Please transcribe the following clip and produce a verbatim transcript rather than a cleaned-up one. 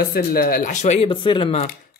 بس العشوائية بتصير لما.